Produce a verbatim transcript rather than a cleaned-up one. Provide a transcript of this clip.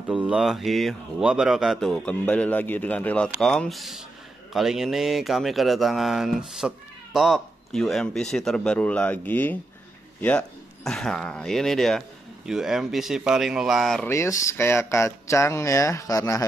Warahmatullahi wabarakatuh. Kembali lagi dengan Reload Comms. Kali ini kami kedatangan stok U M P C terbaru lagi. Ya, ini dia U M P C paling laris kayak kacang ya, karena